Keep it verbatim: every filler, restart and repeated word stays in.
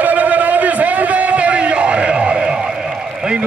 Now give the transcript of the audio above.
والے دے نام دی زوردار تاڑی یار۔